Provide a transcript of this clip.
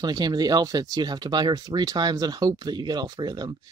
When it came to the outfits, you'd have to buy her 3 times and hope that you get all 3 of them.